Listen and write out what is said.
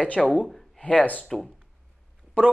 É o resto.